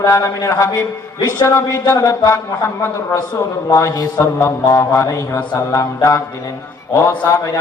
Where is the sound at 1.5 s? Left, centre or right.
Left.